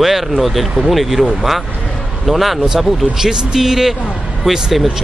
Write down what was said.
Governo del Comune di Roma non hanno saputo gestire questa emergenza.